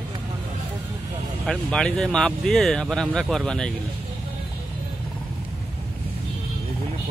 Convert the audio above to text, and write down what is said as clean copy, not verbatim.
আর বাড়িতে মাপ দিয়ে আবার আমরা করবানা এগুলো।